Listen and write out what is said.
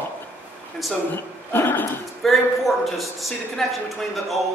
And so it's very important to see the connection between the Old